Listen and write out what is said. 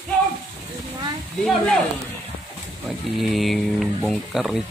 Lagi bongkar.